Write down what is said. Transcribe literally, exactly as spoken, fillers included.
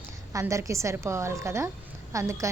అందరికీ సరిపోవాలి కదా, అందుకని.